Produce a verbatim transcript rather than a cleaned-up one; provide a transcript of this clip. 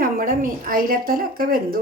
നമ്മുടെ മീ അയിലത്തലൊക്കെ വെന്തു.